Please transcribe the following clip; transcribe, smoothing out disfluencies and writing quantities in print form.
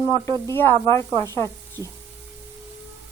মটর দিয়ে আবার কষাচ্ছি।